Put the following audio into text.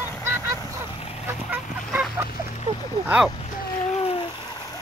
Au.